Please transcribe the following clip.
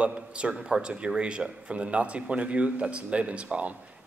Certain parts of Eurasia. From the Nazi point of view, that's Lebensraum.